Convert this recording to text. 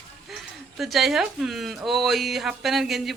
তো যাই হোক, ও ওই হাফ প্যান্ট আর গেঞ্জি।